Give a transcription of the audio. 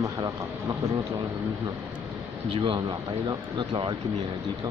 المحرقة نقدروا نطلعوا لها من هنا، نجيبوها من العقيلة، نطلعوا على الكمية هذيك.